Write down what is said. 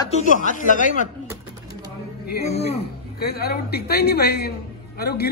तू तू हाथ लगाई मत। ये अरे वो टिकता ही नहीं भाई। अरे वो गिर।